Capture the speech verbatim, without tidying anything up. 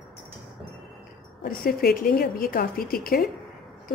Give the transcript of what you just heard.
और इसे फेंट लेंगे। अब ये काफ़ी थिक है। तो।